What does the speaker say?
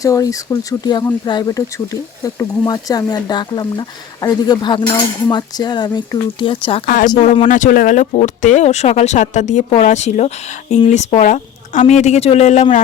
ওর school ছুটি, এখন প্রাইভেটও ছুটি, তো একটু ঘুমাচ্ছে, আমি আর ডাকলাম না। আর এদিকে ভাগনাও ঘুমাচ্ছে, আর আমি একটু রুটি আর চা খাচ্ছি। আর বড় মনা চলে গেল পড়তে, ওর সকাল 7টা দিয়ে পড়া ছিল, ইংলিশ পড়া। আমি এদিকে চলে এলাম।